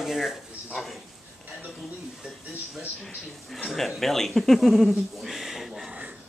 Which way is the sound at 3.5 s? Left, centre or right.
Centre.